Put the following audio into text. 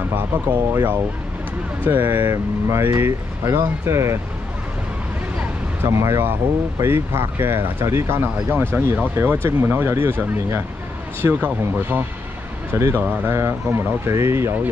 化。不過又即係唔係係咯，即係就唔係話好俾拍嘅。嗱，就呢間啦。而家我上二樓，其實個正門口就呢度上面嘅超級烘焙坊，就呢度啦。睇下個門口幾有。